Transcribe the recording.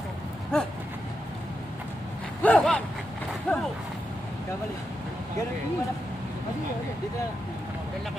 1, 2. Kamali. Ganun po pala. Dito na.